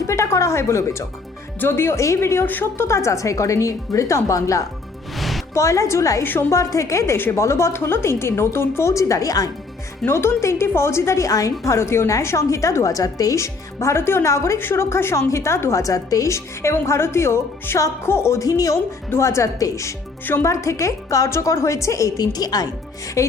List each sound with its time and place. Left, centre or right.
0.1 s music: left
1.6 s a woman's voice: left
2.5 s a woman's voice: left
2.8 s a woman's voice: left
10.1 s a woman's voice: left
11.3 s a woman's voice: left
13.4 s a woman's voice: left
14.6 s a woman's voice: left
15.8 s a woman's voice: left
18.3 s speech: left
19.1 s a woman's voice: left
21.2 s a woman's voice: left
23.2 s a woman's voice: left